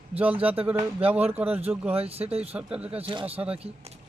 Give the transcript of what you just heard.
জল যাতে করে ব্যবহার করার যোগ্য হয়, সেটাই সরকারের কাছে আশা রাখি।